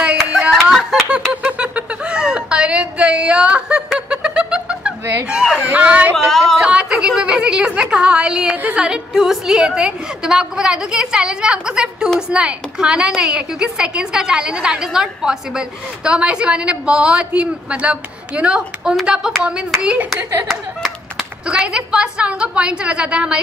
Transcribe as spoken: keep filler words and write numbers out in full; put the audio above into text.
दैया, अरे दैया, सात सेकंड में बेसिकली उसने खा लिए थे, सारे ठूस लिए थे। तो मैं आपको बता दूं कि इस चैलेंज में हमको सिर्फ ठूसना है, खाना नहीं है, क्योंकि सेकंड्स का चैलेंज है, that is not possible. तो हमारी शिवानी ने बहुत ही मतलब you know उम्दा परफॉर्मेंस दी। तो गाइस ये फर्स्ट राउंड का पॉइंट चला जाता है हमारी।